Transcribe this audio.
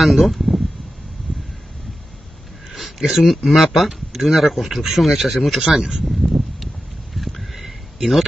Es un mapa de una reconstrucción hecha hace muchos años. Y no.